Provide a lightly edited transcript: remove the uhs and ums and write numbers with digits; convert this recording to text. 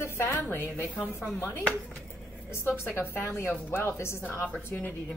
A family, they come from money. This looks like a family of wealth. This is an opportunity to